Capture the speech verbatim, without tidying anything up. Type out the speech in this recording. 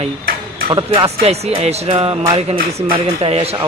হঠাৎ করে আজকে আইসি, এসে মার এখানে গেছি, মার এখান থেকে এসে।